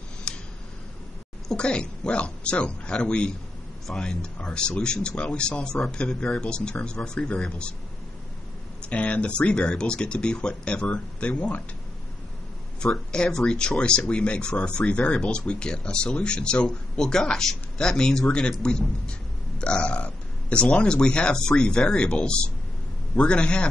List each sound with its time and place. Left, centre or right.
0.3 s a sound: centre
1.5 s speech: centre
8.8 s speech: left
12.8 s speech: centre